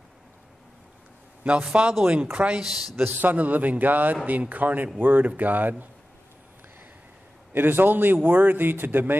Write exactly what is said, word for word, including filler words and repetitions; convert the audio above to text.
Now, following Christ, the Son of the living God, the incarnate Word of God, it is only worthy to demand.